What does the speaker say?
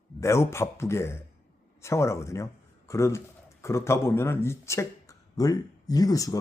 매우 바쁘게 생활하거든요. 그렇다 보면은 이 책을 읽을 수가